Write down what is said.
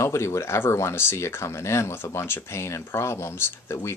Nobody would ever want to see you coming in with a bunch of pain and problems that we